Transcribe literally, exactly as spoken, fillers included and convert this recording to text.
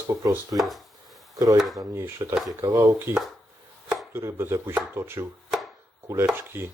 Po prostu je kroję na mniejsze takie kawałki, z których będę później toczył kuleczki.